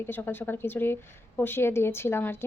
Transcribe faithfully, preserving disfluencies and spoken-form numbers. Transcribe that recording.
সকাল সকাল খিচুড়ি বসিয়ে দিয়েছিলাম আর কি।